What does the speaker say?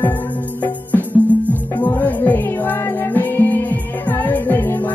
मोर जीवन में हर दिन।